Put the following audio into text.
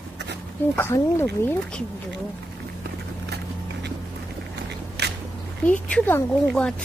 이거 가는데 왜 이렇게 힘들어? 1초도 안 건 것 같아.